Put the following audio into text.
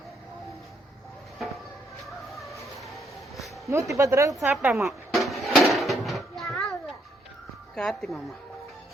110 ரூபாய்க்கு சாப்பிட்டாமா கார்த்தி மாமா.